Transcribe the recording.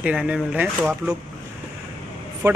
में मिल रहे हैं। तो आप लोग।